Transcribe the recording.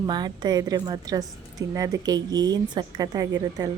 ಮಾಡ್ತಾಯಿದ್ರೆ ಮಾತ್ರ ತಿನ್ನೋದಕ್ಕೆ ಏನು ಸಖತ್ತಾಗಿರುತ್ತಲ್ವ.